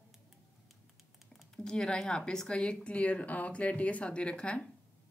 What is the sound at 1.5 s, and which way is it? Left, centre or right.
A woman's voice, centre.